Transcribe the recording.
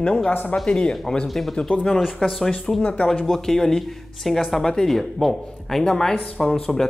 Não gasta bateria. Ao mesmo tempo eu tenho todas as minhas notificações, tudo na tela de bloqueio ali, sem gastar bateria. Bom, ainda mais falando sobre a